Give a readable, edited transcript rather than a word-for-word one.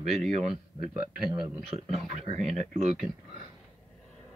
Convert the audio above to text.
Videoing. There's about 10 of them sitting over there in it looking.